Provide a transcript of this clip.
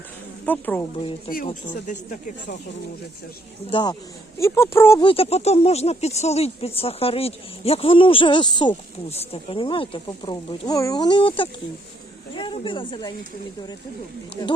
Попробуєте потім. І уксуса десь так, як сахар ложиться ж. Да. І попробуйте, потім можна підсолити, підсахарити, як воно вже сок пусте, понімаєте, попробуйте. Ой, вони отакі. Я робила зелені помідори, то добре.